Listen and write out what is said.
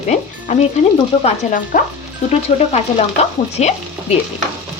আমি এখানে দুটো ছোটো কাঁচা লঙ্কা কুচিয়ে দিয়ে দিলাম।